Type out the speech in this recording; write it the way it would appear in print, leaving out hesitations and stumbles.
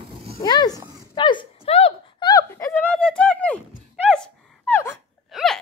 Guys, guys, help! Help! It's about to attack me! Guys! Oh.